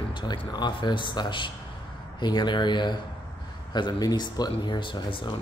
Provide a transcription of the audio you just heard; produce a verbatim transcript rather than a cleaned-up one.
Into like an office slash hangout area. Has a mini split in here, so it has its own.